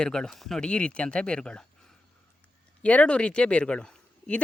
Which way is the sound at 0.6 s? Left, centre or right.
Left.